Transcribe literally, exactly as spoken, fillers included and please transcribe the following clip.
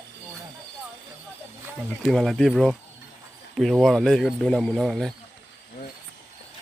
Malati malati bro. Piro wala le dona muna le.